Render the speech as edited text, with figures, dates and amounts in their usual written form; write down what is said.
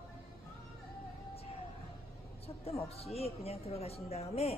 자, 첫뜸 없이 그냥 들어가신 다음에.